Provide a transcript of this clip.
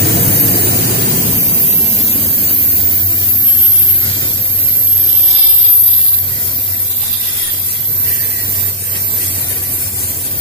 (no speech)